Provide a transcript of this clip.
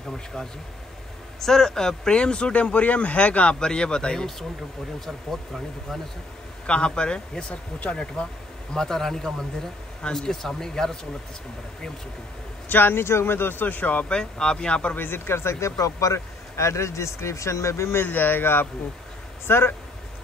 नमस्कार जी। सर, प्रेम suit emporium है कहाँ पर, ये बताइए। प्रेम suit emporium sir बहुत पुरानी दुकान है सर। कहाँ पर है ये सर? कोचा नटवा माता रानी का मंदिर है, हाँ। उसके सामने 1129 नंबर है प्रेम सूट एम्पोरियम। चांदनी चौक में दोस्तों शॉप है, आप यहाँ पर विजिट कर सकते हैं। Proper address description में भी मिल जाएगा आपको। सर।